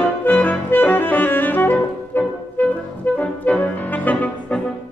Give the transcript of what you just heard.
(no speech)